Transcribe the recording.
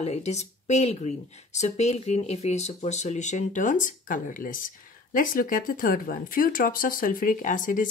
It is pale green. So pale green FeSO4 solution turns colorless. Let's look at the third one. Few drops of sulfuric acid is